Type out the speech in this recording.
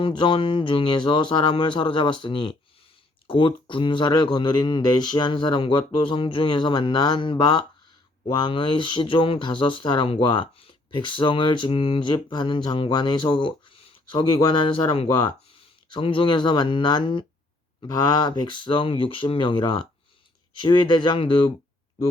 성전 중에서 사람을 사로잡았으니 곧 군사를 거느린 내시 한 사람과 또 성중에서 만난 바 왕의 시종 다섯 사람과 백성을 징집하는 장관의 서기관 한 사람과 성중에서 만난 바 백성 60명이라. 시위대장.